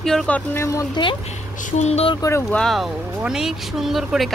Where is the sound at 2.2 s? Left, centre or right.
Left.